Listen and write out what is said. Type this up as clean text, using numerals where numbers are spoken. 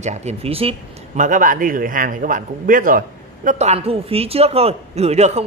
Trả tiền phí ship. Mà các bạn đi gửi hàng thì các bạn cũng biết rồi, nó toàn thu phí trước thôi, gửi được không.